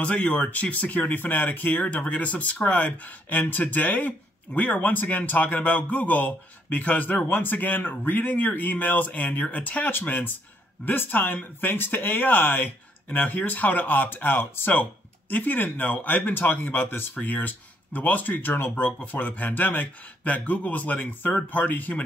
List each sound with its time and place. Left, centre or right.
0.0 s speech: left
14.7 s speech: left